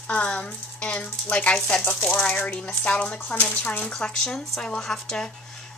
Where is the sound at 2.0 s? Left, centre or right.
Left.